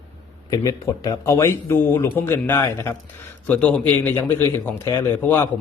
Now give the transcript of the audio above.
เป็นเม็ดผดนะครับ เอาไว้ดูหลวงพ่อเงินได้นะครับ ส่วนตัวผมเองเนี่ยยังไม่เคยเห็นของแท้เลยเพราะว่าผม